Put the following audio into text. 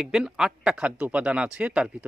দেখবেন 8টা খাদ্য উপাদান আছে তার ভিতরে।